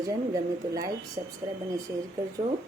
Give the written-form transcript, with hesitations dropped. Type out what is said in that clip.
ગમે તો like, subscribe અને શેર કરજો.